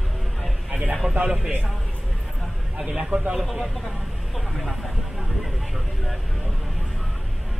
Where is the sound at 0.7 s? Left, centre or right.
Right.